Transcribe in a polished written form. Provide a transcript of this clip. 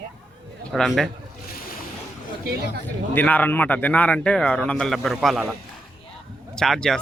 చూడండి, దినార్ అనమాట. దినార్ అంటే 270 రూపాయలు అలా ఛార్జ్ చేస్తారు.